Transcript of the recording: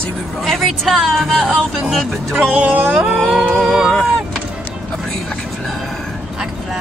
Every time I open the door, I believe I can fly. I can fly.